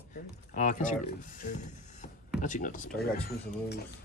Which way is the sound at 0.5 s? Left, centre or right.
Left.